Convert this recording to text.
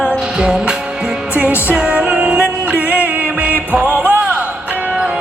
กันผิดที่ฉันนั้นดีไม่พอว่า